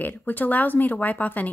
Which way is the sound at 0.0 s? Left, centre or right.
Left.